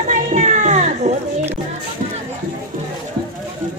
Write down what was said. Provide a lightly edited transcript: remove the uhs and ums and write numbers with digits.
मैया गोदी।